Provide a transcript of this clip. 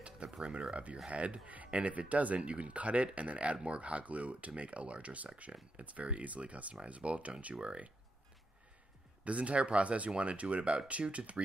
The perimeter of your head, and if it doesn't, you can cut it and then add more hot glue to make a larger section. It's very easily customizable, don't you worry. This entire process, you want to do it about 2 to 3